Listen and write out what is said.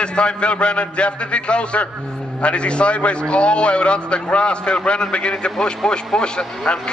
This time Phil Brennan definitely closer. And is he sideways? Oh, out onto the grass. Phil Brennan beginning to push, push, push and